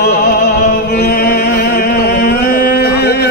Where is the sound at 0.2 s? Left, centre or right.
Left.